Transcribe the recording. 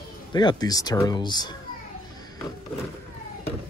They got these turtles.